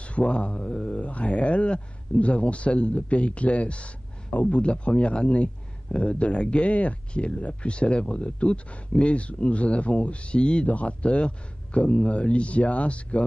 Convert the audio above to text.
Soient réelles. Nous avons celle de Périclès au bout de la première année de la guerre, qui est la plus célèbre de toutes, mais nous en avons aussi d'orateurs comme Lysias,